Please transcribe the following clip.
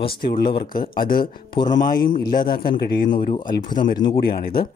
അവസ്ഥയുള്ളവർക്ക് അത് പൂർണ്ണമായും ഇല്ലാതാക്കാൻ കഴിയുന്ന ഒരു അത്ഭുത മരുന്ന് കൂടിയാണിത്.